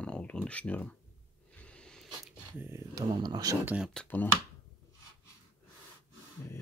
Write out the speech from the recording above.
Olduğunu düşünüyorum. Tamamen ahşaptan yaptık bunu.